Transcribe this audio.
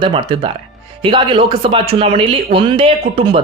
ಮಾಡ್ತಿದ್ದಾರೆ. ಹೀಗಾಗಿ ಲೋಕಸಭಾ ಚುನಾವಣೆಯಲ್ಲಿ ಒಂದೇ ಕುಟುಂಬದ.